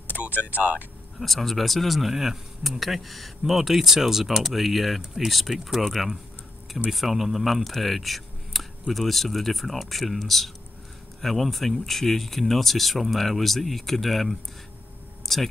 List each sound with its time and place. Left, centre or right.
0.3 s speech: left
1.2 s speech: centre
15.3 s a sound: centre